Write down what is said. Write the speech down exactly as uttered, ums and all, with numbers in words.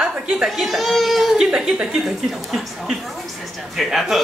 Kita, kita, kita, kita, kita, kita, kita, kita. Here, Ethel.